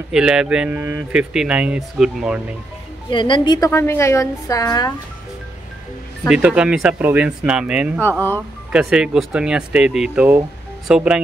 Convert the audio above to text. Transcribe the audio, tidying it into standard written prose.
11:59 is good morning. Yan, nandito kami ngayon sa Dito kami sa province namin. Oo. Kasi gusto niya stay dito. Sobrang